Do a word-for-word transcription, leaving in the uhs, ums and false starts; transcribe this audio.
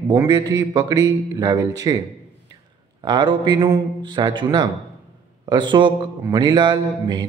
બોમ્બેથી પકડી લાવેલ છે. આરોપીનું સાચું નામ અશોક મણિલાલ મહેતા.